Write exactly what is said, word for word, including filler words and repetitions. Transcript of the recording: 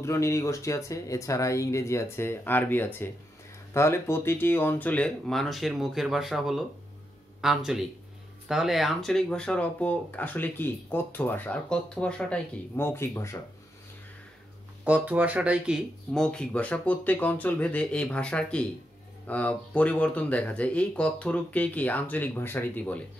নৃগোষ্ঠী আছে, এছাড়া ইংরেজি আছে, আরবি আছে। তাহলে প্রতিটি অঞ্চলের মানুষের মুখের ভাষা হলো আঞ্চলিক। তাহলে আঞ্চলিক ভাষার অপ আসলে কি? কথ্য ভাষা। আর কথ্য ভাষাটাই কি? মৌখিক ভাষা। কথ্য ভাষাটাই কি? মৌখিক ভাষা। প্রত্যেক অঞ্চল ভেদে এই ভাষার কি পরিবর্তন দেখা যায়। এই কথ্যরূপকেই কি আঞ্চলিক ভাষারীতি বলে।